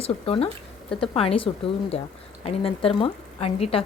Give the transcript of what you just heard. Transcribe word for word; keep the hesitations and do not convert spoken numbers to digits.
सुटतो ना, तर ते पाणी सुटवून द्या आणि नंतर मग अंडी टाक.